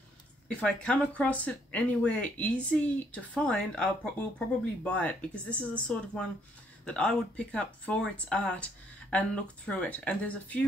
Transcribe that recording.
If I come across it anywhere easy to find, I will probably buy it, because this is the sort of one that I would pick up for its art and look through it. And there's a few